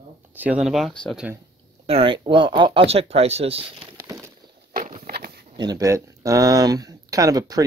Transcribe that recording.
Sealed in a box? Okay. All right. Well, I'll check prices in a bit. Kind of a pretty